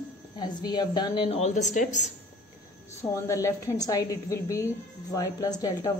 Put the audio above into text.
As we have done in all the steps. So on the left hand side it will be y plus delta.